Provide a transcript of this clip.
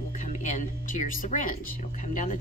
Will come in to your syringe. It'll come down the